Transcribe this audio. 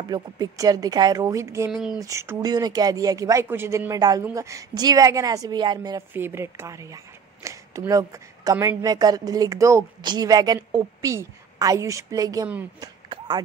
आप लोग को पिक्चर दिखाए। रोहित गेमिंग स्टूडियो ने कह दिया कि भाई कुछ दिन में डाल दूंगा। जी वैगन ऐसे भी यार मेरा फेवरेट कार है यार। तुम लोग कमेंट में कर लिख दो G wagon OP Ayush play game.